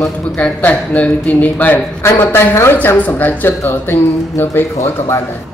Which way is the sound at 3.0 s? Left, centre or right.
Left.